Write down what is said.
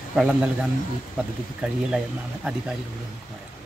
വെള്ളം നൽകാൻ ഈ പദ്ധതിക്ക് കഴിയില്ല എന്നാണ് അധികാരികളോട് നമുക്ക് പറയാനുള്ളത്.